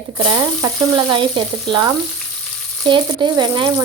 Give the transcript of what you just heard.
சேர்த்துக்கிறேன். பச்சை மிளகாயும் சேர்த்துக்கலாம். சேர்த்துட்டு வெங்காயம்.